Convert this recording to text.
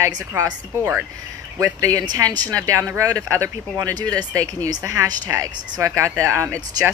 Across the board, with the intention of down the road, if other people want to do this, they can use the hashtags. So I've got the it's